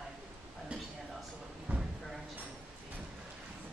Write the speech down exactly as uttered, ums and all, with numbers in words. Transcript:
I understand also what you were referring to, the.